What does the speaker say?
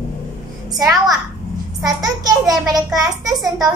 Sarawak, satu kes daripada kluster Sentosa.